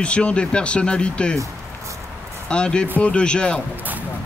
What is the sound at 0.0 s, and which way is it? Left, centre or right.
Speech, centre.